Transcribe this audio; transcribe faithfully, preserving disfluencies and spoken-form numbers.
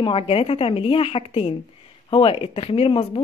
معجنات هتعمليها حاجتين، هو التخمير مظبوط.